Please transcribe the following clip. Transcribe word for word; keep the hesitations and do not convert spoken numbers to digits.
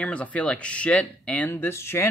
Cameras, I feel like shit, and this channel.